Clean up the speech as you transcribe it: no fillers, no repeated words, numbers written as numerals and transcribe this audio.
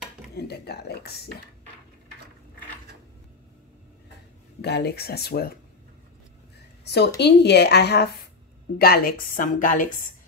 And the garlics, yeah. Garlics as well. So in here I have garlics, some garlics.